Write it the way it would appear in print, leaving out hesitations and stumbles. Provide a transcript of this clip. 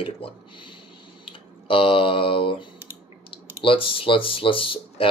One. Let's add.